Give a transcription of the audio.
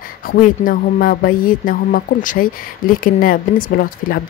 خواتنا، هما بيتنا، هما كل شيء. لكن بالنسبة للطفي.